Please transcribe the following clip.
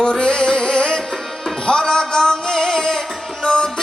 ওরে ভরা গাঙে নদী।